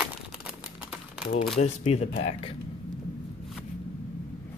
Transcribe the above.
Will this be the pack?